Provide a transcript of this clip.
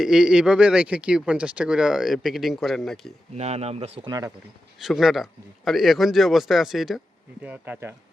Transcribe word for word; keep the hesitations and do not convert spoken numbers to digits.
এই- এইভাবে রেখে কি পঞ্চাশটা করে প্যাকেটিং করেন নাকি? না না, আমরা শুকনাটা করি। শুকনাটা? জি। আর এখন যে অবস্থায় আছে এটা? এটা কাঁচা।